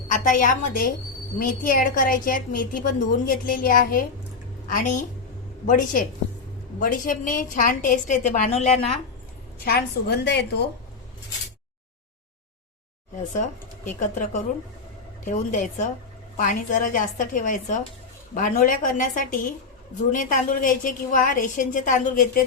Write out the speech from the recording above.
आता यामध्ये मेथी ॲड करायची आहेत. मेथी पण धुवून घेतलेली आहे आणि बडीशेप. बडीशेपने छान टेस्ट येते, भानोल्यांना छान सुगंध येतो. असं एकत्र करून ठेवून द्यायचं. पाणी जरा जास्त ठेवायचं. भानोळ्या करण्यासाठी जुने तांदूळ घ्यायचे किंवा रेशनचे तांदूळ घेतले.